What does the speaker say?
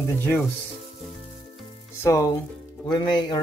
The juice. So we may